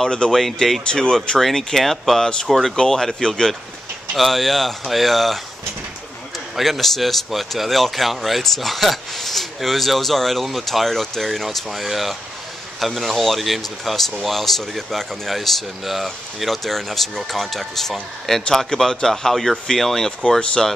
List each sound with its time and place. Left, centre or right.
0.3 s speech: centre
1.1 s speech: centre
1.4 s a man's voice: centre
4.2 s speech: centre
6.5 s speech: centre
11.4 s a man's voice: centre
20.1 s speech: left